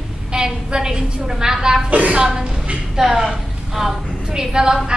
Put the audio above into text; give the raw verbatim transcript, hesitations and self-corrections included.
And run it into the MATLAB to determine the um, to develop.